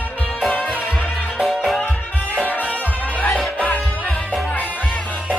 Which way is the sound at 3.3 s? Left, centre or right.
Left.